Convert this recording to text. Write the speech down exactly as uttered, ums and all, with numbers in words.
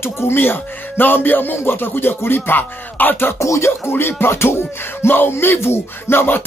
Kuumia, naambia Mungu atakuja kulipa, atakuja kulipa tu maumivu na.